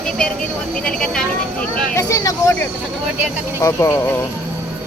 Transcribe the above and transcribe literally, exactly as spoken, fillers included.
Pero kinuha, binalikan namin ng chicken. Kasi nag-order. Nag-order kami ng chicken. Opo, oo.